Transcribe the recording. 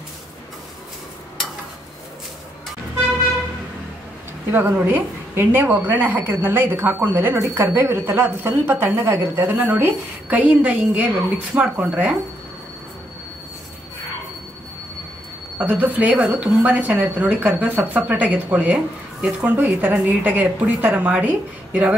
ಇವಾಗ ನೋಡಿ ಎಣ್ಣೆ ಒಗ್ಗರಣೆ ಹಾಕಿದ್ನಲ್ಲ, ಇದಕ್ಕೆ ಹಾಕೊಂಡ್ಮೇಲೆ ನೋಡಿ ಕರ್ಬೇವು ಇರುತ್ತಲ್ಲ, ಅದು ಸ್ವಲ್ಪ ತಣ್ಣಗಾಗಿರುತ್ತೆ. ಅದನ್ನು ನೋಡಿ ಕೈಯಿಂದ ಹಿಂಗೆ ಮಿಕ್ಸ್ ಮಾಡಿಕೊಂಡ್ರೆ ಅದ್ರದ್ದು ಫ್ಲೇವರು ತುಂಬಾ ಚೆನ್ನಾಗಿರುತ್ತೆ. ನೋಡಿ ಕರ್ಬೇವು ಸಪ್ರೇಟಾಗಿ ಎತ್ಕೊಳ್ಳಿ. ಎತ್ಕೊಂಡು ಈ ಥರ ನೀಟಾಗಿ ಪುಡಿ ಥರ ಮಾಡಿ ಈ ರವೆ.